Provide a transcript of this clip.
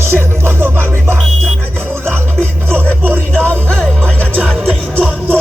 কত মারবি বান, জানাই দিমু লাল বিদ্রোহে পরিণাম। ভাইগা যাক এই দ্বন্দ্ব।